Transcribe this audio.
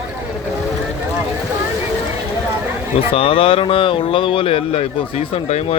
ഇപ്പോൾ സാധാരണ ഉള്ളതുപോലെയല്ല, ഇപ്പോൾ സീസൺ ടൈം.